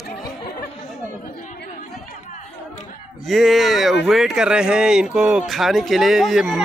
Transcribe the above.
ये वेट कर रहे हैं इनको खाने के लिए। ये।